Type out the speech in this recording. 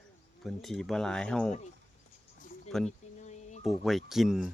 พื้นที่บ่หลายเฮาเพิ่นปลูกไว้กิน